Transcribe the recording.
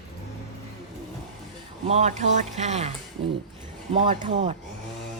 หม้อทอดค่ะ นี่หม้อทอด